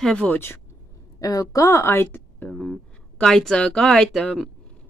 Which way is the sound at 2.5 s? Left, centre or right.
Centre.